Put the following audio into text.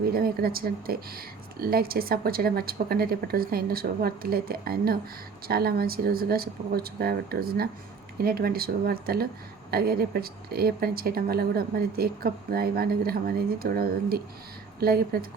Video మీకు నచ్చినట్లయితే like చేసి సపోర్ట్ చేయడం మర్చిపోకండి. రేపటి రోజున ఎన్నో శుభవార్తలు అయితే ఎన్నో చాలా మంచి రోజుగా చెప్పుకోవచ్చు. కాబట్టి రోజున వినేటువంటి శుభవార్తలు, అలాగే రేపటి ఏ పని చేయడం వల్ల కూడా మరింత ఎక్కువ దైవానుగ్రహం అనేది తోడవుతుంది. అలాగే ప్రతి.